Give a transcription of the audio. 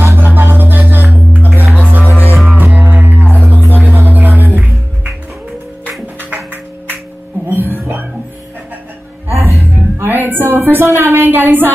Palakpakan mo tayo dyan. Kami ang sa ulit. Sana magustuhan niyo mga kanta namin. Alright, so first song namin galing sa